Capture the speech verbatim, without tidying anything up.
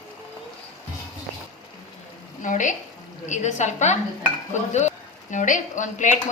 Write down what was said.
ನೋಡಿ, ಇದು ಸ್ವಲ್ಪ ಕುದ್ದು ನೋಡಿ, ಒಂದು ಪ್ಲೇಟ್.